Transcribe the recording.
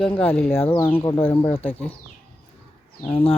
കാലില്ലേ, അത് വാങ്ങിക്കൊണ്ട് വരുമ്പോഴത്തേക്ക്.